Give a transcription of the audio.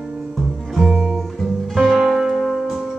(no speech)